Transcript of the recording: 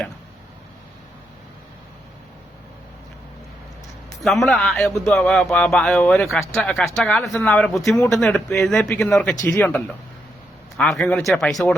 നമ്മൾ ഒരു കഷ്ടകാലത്ത് നിന്ന് അവരെ ബുദ്ധിമുട്ടിൽ നിന്ന് എഴുന്നേൽപ്പിക്കുന്നവർക്ക് ചിരിയുണ്ടല്ലോ. ആർക്കെങ്കിലും ഇച്ചിരി പൈസ.